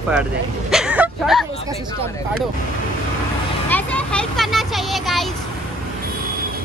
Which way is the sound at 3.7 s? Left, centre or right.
Centre.